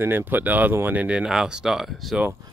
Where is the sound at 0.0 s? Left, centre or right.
Right; by 2.1 s centre.